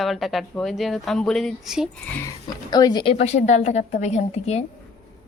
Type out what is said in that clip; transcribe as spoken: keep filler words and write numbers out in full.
ডালটা কাটবো। ওই যে আমি বলে দিচ্ছি, ওই যে এ পাশের ডালটা কাটতে হবে এখান থেকে।